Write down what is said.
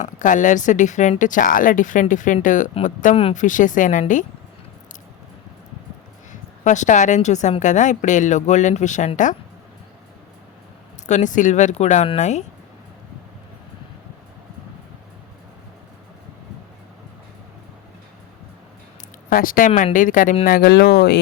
Colours different, చాలా different different మొత్తం fishes ఏనండి. ఫస్ట్ ఆరెంజ్ చూసాం కదా, ఇప్పుడు yellow golden fish అంట. కొన్ని సిల్వర్ కూడా ఉన్నాయి. ఫస్ట్ టైం అండి ఇది కరీంనగర్లో.